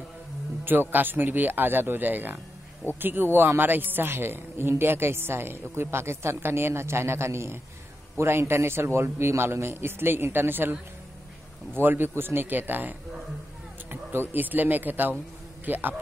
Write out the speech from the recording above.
जो कश्मीर भी आज़ाद हो जाएगा। वो क्योंकि वो हमारा हिस्सा है, इंडिया का हिस्सा है, कोई पाकिस्तान का नहीं है ना चाइना का नहीं है। पूरा इंटरनेशनल वर्ल्ड भी मालूम है, इसलिए इंटरनेशनल वर्ल्ड भी कुछ नहीं कहता है। तो इसलिए मैं कहता हूँ कि आप।